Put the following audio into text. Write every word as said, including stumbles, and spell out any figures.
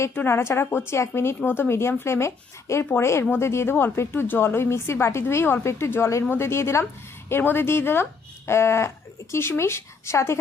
একটু নাড়াচাড়া করছি এক মিনিট মতো মিডিয়াম ফ্লেমে। এরপরে এর মধ্যে দিয়ে দেবো অল্প একটু জল। ওই মিক্সির বাটি ধুয়েই অল্প একটু জল এর মধ্যে দিয়ে দিলাম। এর মধ্যে দিয়ে দিলাম কিশমিশ, সাথে।